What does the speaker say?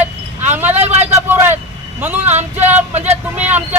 आम्हालाही बायका पोर आहेत, म्हणून आमच्या म्हणजे तुम्ही आमच्या.